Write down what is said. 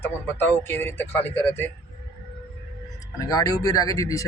તમને બતાવું કેવી રીતે ખાલી કરે તે. અને ગાડી ઊભી રાખી દીધી છે.